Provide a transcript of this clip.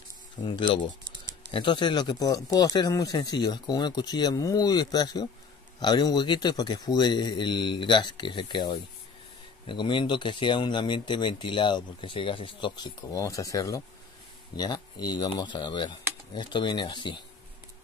Es un globo. Entonces lo que puedo hacer es muy sencillo, es con una cuchilla muy despacio, abrir un huequito y para que fugue el gas que se queda ahí. Recomiendo que sea un ambiente ventilado porque ese gas es tóxico. Vamos a hacerlo ya y vamos a ver. Esto viene así.